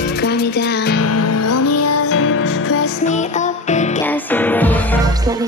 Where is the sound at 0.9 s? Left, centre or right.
Left.